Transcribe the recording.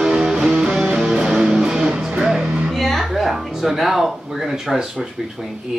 It's great. Yeah? Yeah. So now we're going to try to switch between E